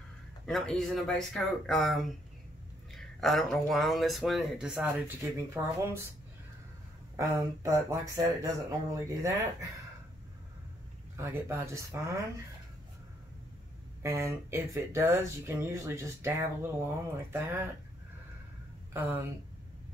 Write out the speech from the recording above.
You're not using a base coat. I don't know why on this one it decided to give me problems. But like I said, it doesn't normally do that. I get by just fine. And if it does, you can usually just dab a little on like that.